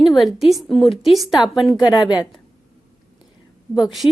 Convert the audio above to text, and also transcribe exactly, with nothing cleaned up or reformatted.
वरती मूर्ती स्थापन कराव्यात. बक्षीस.